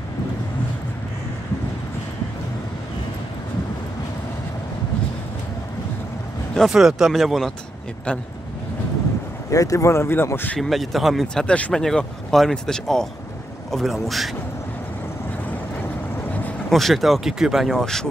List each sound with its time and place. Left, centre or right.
6.7 s speech: centre
9.5 s speech: left
10.6 s speech: centre
11.4 s speech: centre
16.7 s speech: centre